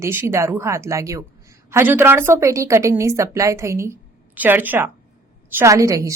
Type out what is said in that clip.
વિદેશી દારૂ હાથ લાગ્યો. હજુ 300 પેટી કટિંગની સપ્લાય થઈની ચર્ચા ચાલી રહી.